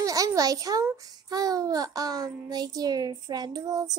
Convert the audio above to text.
I like how like your friend wolves.